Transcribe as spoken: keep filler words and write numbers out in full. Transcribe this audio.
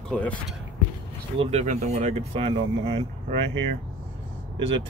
Forklift. It's a little different than what I could find online. Right here is a